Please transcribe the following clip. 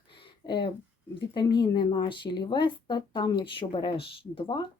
Вітаміни наші Лівеста, там, якщо береш два,